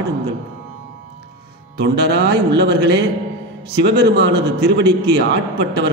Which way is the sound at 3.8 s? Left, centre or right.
Right.